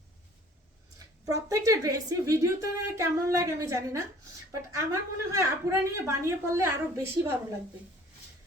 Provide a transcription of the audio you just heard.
প্রত্যেকটা ড্রেসই ভিডিওতে কেমন লাগে আমি জানি না, বাট আমার মনে হয় আপুরা নিয়ে বানিয়ে পরলে আরও বেশি ভালো লাগবে।